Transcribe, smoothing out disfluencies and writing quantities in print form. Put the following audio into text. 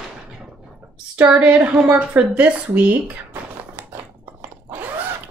Started homework for this week.